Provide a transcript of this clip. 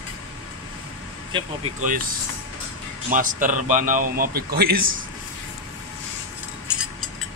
Siap Mapikois. Master Banau Mapikois.